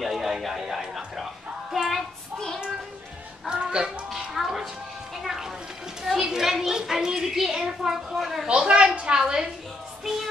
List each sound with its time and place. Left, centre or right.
0.0 s music: centre
3.4 s music: centre
6.0 s a child's voice: centre
8.5 s a woman's voice: centre